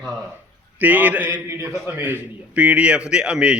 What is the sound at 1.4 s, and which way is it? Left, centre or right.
A man's voice, right.